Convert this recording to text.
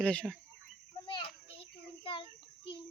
এসো।